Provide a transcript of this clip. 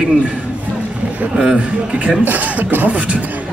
Gekämpft, gehofft.